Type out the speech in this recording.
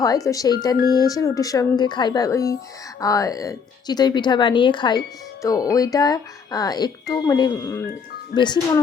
হয়, তো সেইটা নিয়ে এসে রুটির সঙ্গে খাই বা ওই চিতই পিঠা বানিয়ে খাই। তো ওইটা একটু মানে বেশি মনে।